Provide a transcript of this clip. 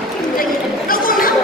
굉장히.